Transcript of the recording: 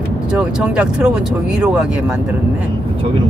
정작 트럭은 저 위로 가게 만들었네. 저기는.